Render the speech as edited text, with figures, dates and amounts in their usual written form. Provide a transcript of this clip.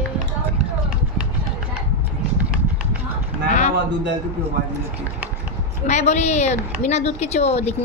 नहीं बाबा, दूध डाल के पियो, बाद में। मैं बोली बिना दूध के चो दिखने।